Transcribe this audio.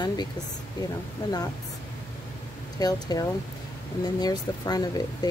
Because, you know, the knots, tail, and then there's the front of it.